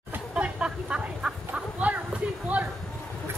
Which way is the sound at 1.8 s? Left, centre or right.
Right.